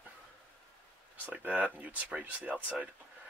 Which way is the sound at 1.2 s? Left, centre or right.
Right.